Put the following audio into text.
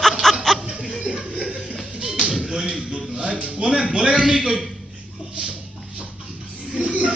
कोई नहीं, कौन है बोलेगा नहीं कोई?